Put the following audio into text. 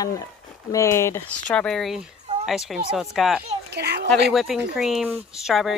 Made strawberry ice cream, so it's got heavy whipping cream, strawberry.